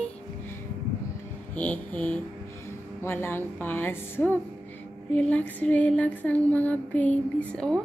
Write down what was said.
Hehe. Walang pasok. Relax, relax ang mga babies, oh.